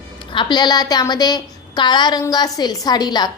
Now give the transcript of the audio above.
आपल्याला त्यामध्ये काळा रंग असेल साडीला.